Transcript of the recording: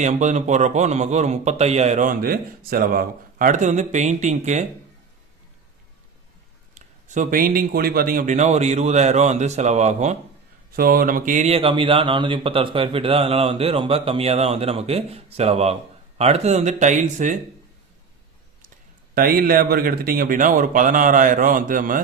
80ன்னு போடுறப்போ நமக்கு ஒரு 35,000 ரூபா வந்து செலவாகும். அடுத்து வந்து பெயிண்டிங்க்கு. ஸோ பெயிண்டிங் கூலி பார்த்திங்க அப்படின்னா ஒரு 20,000 ரூபா வந்து செலவாகும். ஸோ நமக்கு ஏரியா கம்மி தான், 436 ஸ்கொயர் ஃபீட் தான். அதனால் வந்து ரொம்ப கம்மியாக தான் வந்து நமக்கு செலவாகும். அடுத்தது வந்து டைல்ஸு. டைல் லேபருக்கு எடுத்துட்டிங்க அப்படின்னா ஒரு 16,000 ரூபா வந்து நம்ம